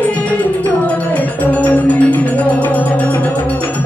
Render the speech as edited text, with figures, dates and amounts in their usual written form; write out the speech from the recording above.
Golek liya.